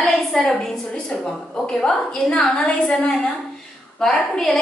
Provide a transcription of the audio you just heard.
Analyser அப்படின்னு சொல்லி சொல்லுவாங்க. ஓகேவா? என்ன அனலைசர்னா என்ன? வரக்கூடிய